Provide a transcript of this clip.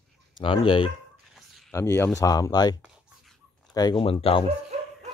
Làm gì? Làm gì âm sòm đây? Cây của mình trồng.